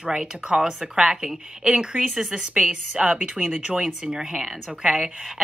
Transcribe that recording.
Right, to cause the cracking. It increases the space between the joints in your hands, okay?